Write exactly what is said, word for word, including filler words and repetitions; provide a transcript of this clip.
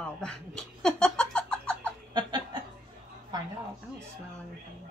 Find out. I don't smell anything.